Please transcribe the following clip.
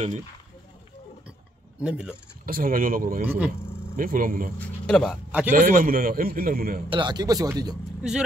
Ne milo. Asa nga ɲɔgɔn kɔrɔ n fola. Mais fola mun na? Ela ba a k'i gosi mun na? E na mun na? Ela a k'i gosi waati jɔ.